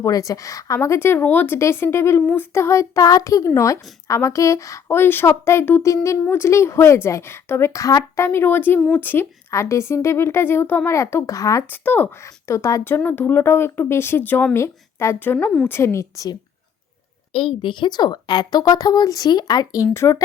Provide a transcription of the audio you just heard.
পড়েছে। আমাকে যে রোজ ড্রেসিং টেবিল মুছতে হয় তা ঠিক নয়, আমাকে ওই সপ্তাহে 2-3 দিন মুছলেই হয়ে যায়। তবে খাটটা আমি রোজই মুছি, আর ড্রেসিং টেবিলটা যেহেতু আমার এত ঘাঁচ তো তার জন্য ধুলোটাও একটু বেশি জমে, তার জন্য মুছে নিচ্ছি। এই দেখেছো, এত কথা বলছি আর ইন্ট্রোটা।